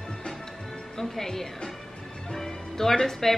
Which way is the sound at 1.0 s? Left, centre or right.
Centre.